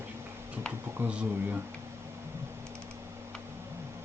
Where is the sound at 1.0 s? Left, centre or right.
Right.